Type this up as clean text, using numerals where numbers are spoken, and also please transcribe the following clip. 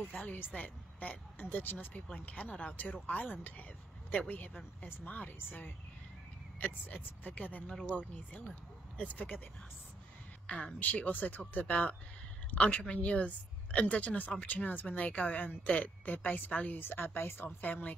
Values that Indigenous people in Canada, Turtle Island, have, that we have as Māori. So it's bigger than little old New Zealand. It's bigger than us. She also talked about entrepreneurs, Indigenous entrepreneurs, when they go and that their base values are based on family.